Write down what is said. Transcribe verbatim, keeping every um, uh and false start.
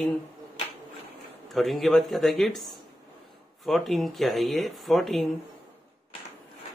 Thirteen के बाद क्या था किड्स? फोर्टीन। क्या है ये? फोर्टीन।